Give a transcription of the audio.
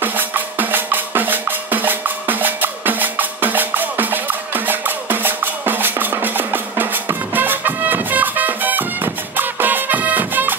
(no speech)